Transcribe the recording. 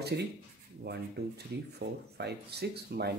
3 1 2 3 4 5 6 minus.